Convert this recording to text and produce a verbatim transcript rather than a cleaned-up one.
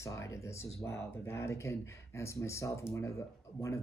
Side of this as well. The Vatican asked myself and one of the, one of